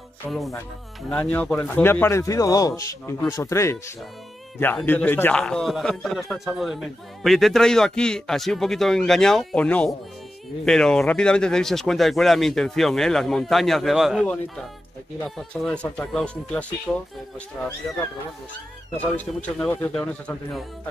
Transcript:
Solo un año. Un año por el A mí me ha parecido dos, No, incluso tres. Ya, dice, ya. La gente lo está echando de menos. Oye, te he traído aquí, así un poquito engañado o no, Sí. pero rápidamente te diste cuenta de cuál era mi intención, ¿eh? Las montañas nevadas. Muy bonita. Aquí la fachada de Santa Claus, un clásico de nuestra tierra, pero bueno, ya sabéis que muchos negocios leoneses han